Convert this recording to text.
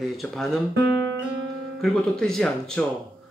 되어 있죠. 반음. 그리고 또 떼지 않죠.